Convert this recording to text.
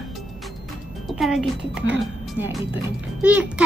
Kita lagi tekan. Ya, gituin. Wih,